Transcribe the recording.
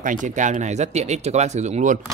Cành trên cao như này rất tiện ích cho các bác sử dụng luôn.